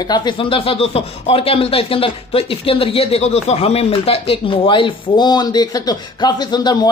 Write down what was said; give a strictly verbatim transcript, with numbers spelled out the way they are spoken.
काफी सुंदर सा दोस्तों। और क्या मिलता है इसके अंदर, तो इसके अंदर ये देखो दोस्तों हमें मिलता है एक मोबाइल फोन, देख सकते हो काफी सुंदर।